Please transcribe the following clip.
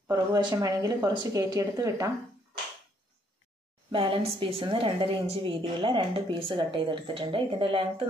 പുറകുവശം വേണമെങ്കിൽ കുറച്ച് കയറ്റിയെടുത്ത് വെട്ടാം. ബാലൻസ് പീസിൽ നിന്ന് 2.5 ഇഞ്ച് വീതിയുള്ള 2 പീസ് കട്ട് ചെയ്തെടുത്തിട്ടുണ്ട്. ഇതിന്റെ ലെങ്ത്ത്